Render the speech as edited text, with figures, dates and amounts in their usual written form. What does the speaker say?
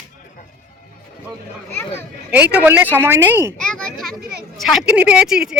এই তো বললে সময় নেই, ছাঁকনি পেয়েছিস।